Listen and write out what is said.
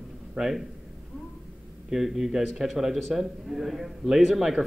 Right? Do you guys catch what I just said? Laser microphone.